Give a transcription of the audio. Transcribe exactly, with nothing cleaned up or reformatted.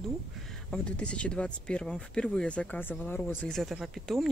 В две тысячи двадцать первом впервые заказывала розы из этого питомника.